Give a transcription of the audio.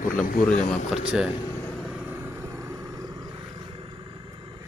Lembur-lembur sama pekerja.